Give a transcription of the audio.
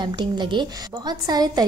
Tempting लगे। बहुत सारे।